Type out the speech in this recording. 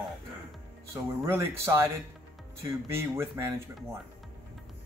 So we're really excited to be with Management One.